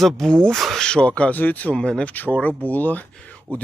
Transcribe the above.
Забув, що, оказується, у мене вчора було у